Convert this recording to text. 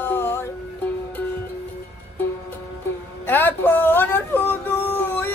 এখন শুধু।